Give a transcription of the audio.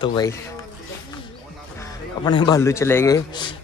तो भाई अपने भालू चले गए।